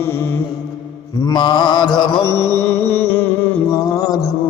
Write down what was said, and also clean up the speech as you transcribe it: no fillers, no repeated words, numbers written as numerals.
মাধৱম মাধৱম।